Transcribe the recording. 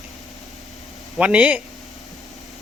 วันนี้